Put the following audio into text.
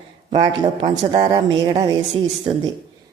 వాటిలో పంచదార మీగడ వేసి ఇస్తుంది.